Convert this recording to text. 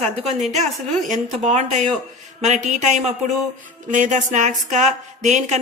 అద్దుకొని తింటే అసలు ఎంత బాగుంటాయో. మన టీ టైం అప్పుడు లేదా స్నాక్స్గా దేనికన్నా.